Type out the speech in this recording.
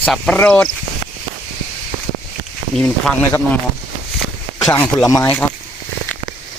สับปะรด มีเป็นคลังเลยครับน้องๆคลังผลไม้ครับ